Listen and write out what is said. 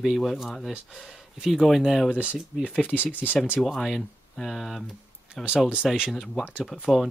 work like this. If you go in there with a 50, 60, 70 watt iron of a solder station that's whacked up at 400